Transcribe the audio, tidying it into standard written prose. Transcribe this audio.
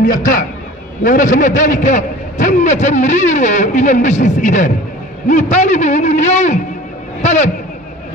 يقع، ورغم ذلك تم تمريره إلى المجلس الإداري. نطالبهم اليوم طلب.